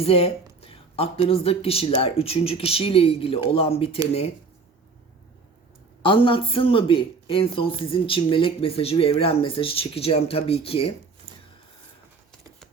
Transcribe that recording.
Size aklınızdaki kişiler, üçüncü kişiyle ilgili olan biteni anlatsın mı bir? En son sizin için melek mesajı ve evren mesajı çekeceğim tabii ki.